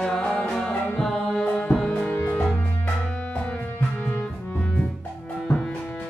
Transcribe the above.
Rama.